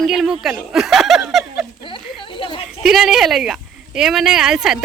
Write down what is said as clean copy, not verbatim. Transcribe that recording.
ఎంగిలి ముక్కలు తిననీయాలి ఇక. ఏమన్నా అది.